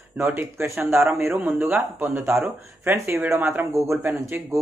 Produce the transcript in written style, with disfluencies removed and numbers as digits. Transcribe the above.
Notification ద్వారా మీరు ముందుగా పొందుతారు. ఫ్రెండ్స్, ఈ వీడియో మాత్రం గూగుల్ పే నుంచి.